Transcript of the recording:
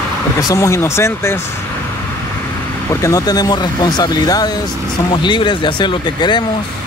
Porque somos inocentes, porque no tenemos responsabilidades, somos libres de hacer lo que queremos.